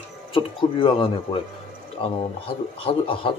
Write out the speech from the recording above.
ちょっと首輪がね、これ、外